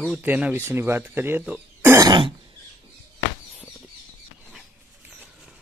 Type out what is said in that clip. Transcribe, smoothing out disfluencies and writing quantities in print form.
તેના વિશેની વાત કરીએ તો.